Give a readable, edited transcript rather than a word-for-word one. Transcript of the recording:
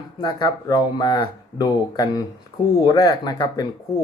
นะครับเรามาดูกันคู่แรกนะครับเป็นคู่